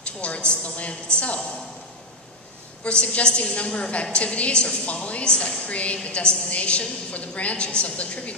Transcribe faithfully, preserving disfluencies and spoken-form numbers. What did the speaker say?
Towards the land itself. We're suggesting a number of activities or follies that create a destination for the branches of the tributary.